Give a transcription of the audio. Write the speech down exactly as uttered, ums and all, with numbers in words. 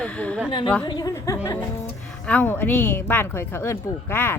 บ่ เอ้าอันนี้บ้านข่อยเขาเอิ้นปลูกก้า